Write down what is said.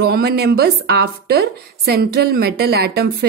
Roman numbers after central metal atom.